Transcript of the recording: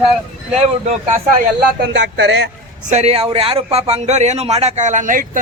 Plywood, ಕಸ ಎಲ್ಲ ತಂದು ಹಾಕ್ತಾರೆ. ಸರಿ, ಅವ್ರು ಯಾರು ಪಾಪ ಅಂಗಡಿಯವ್ರು ಏನು ಮಾಡೋಕ್ಕಾಗಲ್ಲ ನೈಟ್.